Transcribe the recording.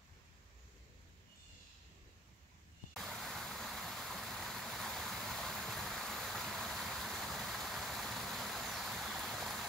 (no speech)